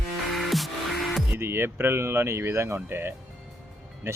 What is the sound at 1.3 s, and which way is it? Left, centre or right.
Speech, right.